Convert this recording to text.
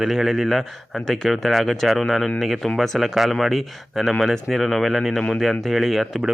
ಹೇಳಲಿಲ್ಲ ಅಂತ ಕೇಳುತ್ತಾಳೆ. ಆಗ ಚಾರು, ನಾನು ನಿನಗೆ ತುಂಬ ಸಲ ಕಾಲ್ ಮಾಡಿ ನನ್ನ ಮನಸ್ಸಿನಲ್ಲಿರೋ ನೋವೆಲ್ಲ ನಿನ್ನ ಮುಂದೆ ಅಂತ ಹೇಳಿ ಅತ್ತು ಬಿಡ.